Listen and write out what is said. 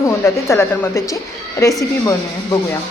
होऊन जाते. चला तर मग त्याची रेसिपी बघूया.